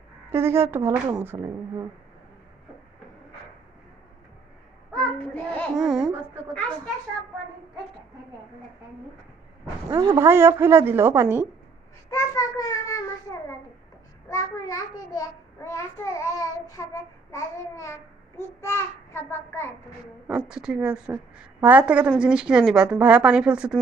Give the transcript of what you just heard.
দেখে একটু ভালো করে মশলা লাগবে। হ্যাঁ। হুম। ভাইয়া ফেলা দিল পানি। আচ্ছা ঠিক আছে, ভাইয়ার থেকে তুমি জিনিস কিনে নিবা। তুমি ভাইয়া পানি ফেলছে, তুমি।